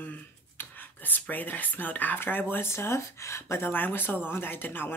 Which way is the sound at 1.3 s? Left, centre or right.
Left.